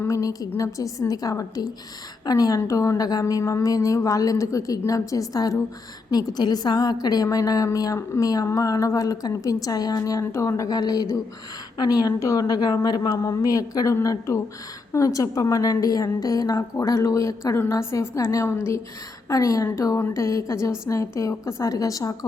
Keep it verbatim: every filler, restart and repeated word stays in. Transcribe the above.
మమ్మీని కిడ్నాప్ చేసింది కాబట్టి అని అంటూ ఉండగా, మీ మమ్మీని వాళ్ళెందుకు కిడ్నాప్ చేస్తారు, నీకు తెలుసా అక్కడ ఏమైనా మీ మీ అమ్మ ఆనవాళ్ళు కనిపించాయా అని అంటూ ఉండగా, లేదు అని అంటూ ఉండగా, మరి మా మమ్మీ ఎక్కడున్నట్టు చెప్పమనండి అంటే, నా కోడలు ఎక్కడున్నా సేఫ్గానే ఉంది అని అంటూ ఉంటే ఇక జ్యోత్స్న అయితే ఒక్కసారిగా షాక్.